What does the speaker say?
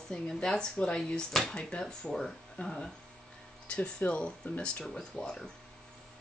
Thing, and that's what I use the pipette for, to fill the mister with water.